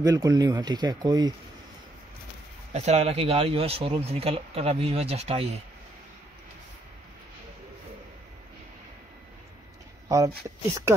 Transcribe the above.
बिल्कुल न्यू है, ठीक है। कोई ऐसा लग रहा है कि गाड़ी जो है शोरूम से निकल कर अभी जो है जस्ट I है। और इसका।